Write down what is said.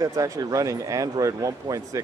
That's actually running Android 1.6